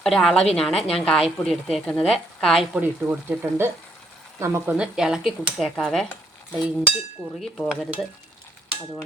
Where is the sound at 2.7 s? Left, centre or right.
Centre.